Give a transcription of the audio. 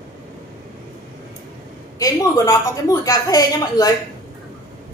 Cái mùi của nó có cái mùi cà phê nha mọi người.